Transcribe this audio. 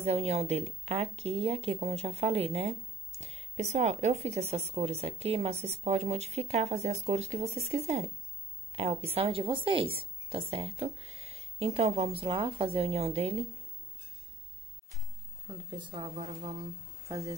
A união dele aqui e aqui, como eu já falei, né? Pessoal, eu fiz essas cores aqui, mas vocês podem modificar, fazer as cores que vocês quiserem. A opção é de vocês, tá certo? Então, vamos lá fazer a união dele. Pronto, pessoal, agora vamos fazer.